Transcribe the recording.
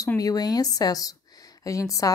Consumiu em excesso. A gente sabe.